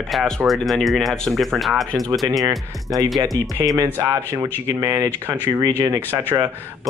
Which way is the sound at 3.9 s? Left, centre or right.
Right.